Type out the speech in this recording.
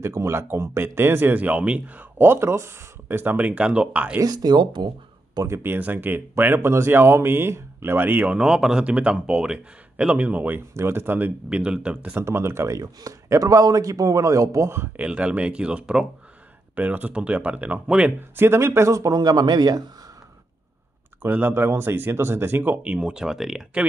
Como la competencia de Xiaomi. Otros están brincando a este Oppo porque piensan que, bueno, pues no es Xiaomi, le varío, ¿no? Para no sentirme tan pobre. Es lo mismo, güey. Igual te están viendo, te están tomando el cabello. He probado un equipo muy bueno de Oppo, el Realme X2 Pro, pero esto es punto y aparte, ¿no? Muy bien, 7,000 pesos por un gama media con el Snapdragon 665 y mucha batería. Qué bien.